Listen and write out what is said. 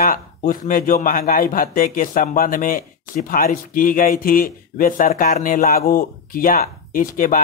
उसमें जो महंगाई भत्ते के संबंध में सिफारिश की गई थी वे सरकार ने लागू किया। इसके बाद।